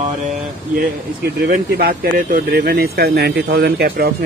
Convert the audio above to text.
और ये इसकी ड्रिवन की बात करें तो ड्रिवन इसका 90,000 के अप्रॉक्स।